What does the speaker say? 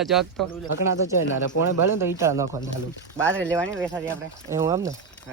ચોક તો હકણા તો છે ના રે, પોણે ભલે ને તો ઈટા નાખવાનું ચાલુ. બાજરી લેવાની વેસાતી આપણે. એવું એમ ને.